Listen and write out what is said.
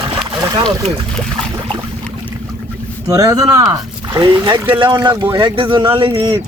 এটা কারো তুই। তোরে আছে না এই হেক দে লেহন লাগবো, হেক দে না লিহি।